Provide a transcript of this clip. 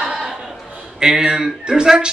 And there's actually